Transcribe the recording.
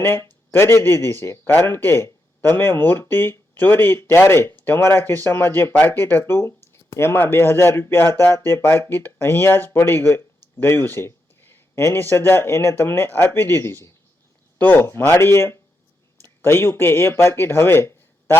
એને કરી દીધી છે, કારણ કે તમે મૂર્તિ ચોરી ત્યારે તમારા ખિસ્સામાં જે પાકીટ હતું એમાં 2000 રૂપિયા હતા, તે પાકીટ અહીંયા જ પડી ગયું છે. એની સજા એને તમને આપી દીધી છે. તો માળીએ કહ્યું કે એ પાકીટ હવે.